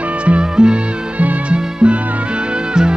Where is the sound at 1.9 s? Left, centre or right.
Right.